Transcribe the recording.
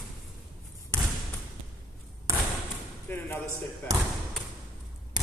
Then another step back.